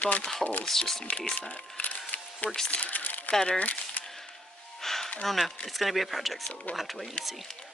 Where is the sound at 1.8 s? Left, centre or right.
Left.